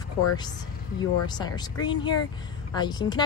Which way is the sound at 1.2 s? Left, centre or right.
Centre.